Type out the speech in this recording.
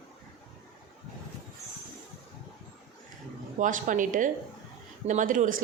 wash பண்ணிவிட்டு இந்த மாதிரி ஒரு